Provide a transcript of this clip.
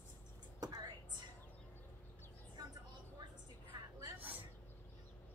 All right. Come to all fours. Let's do cat lift.